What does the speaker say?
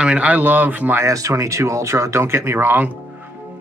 I mean, I love my S22 Ultra, don't get me wrong.